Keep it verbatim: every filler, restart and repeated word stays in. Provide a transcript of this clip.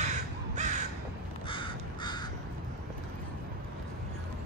(no speech)